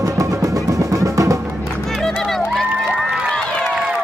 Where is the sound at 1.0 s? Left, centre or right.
Right.